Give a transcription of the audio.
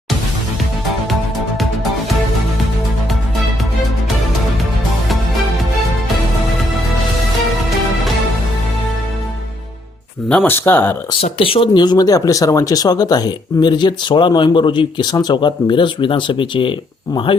नमस्कार, सत्यशोध न्यूजमध्ये आपले सर्वांचे स्वागत आहे. मिरजेत 16 नोव्हेंबर रोजी किसान चौकात मिरज विधानसभेचे.